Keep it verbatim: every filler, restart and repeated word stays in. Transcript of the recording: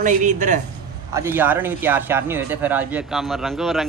भी इद्धर अज्ज यार होनी बी त्यार श्यार नहीं होए ते फिर अज्ज कम्म रंगो रंग।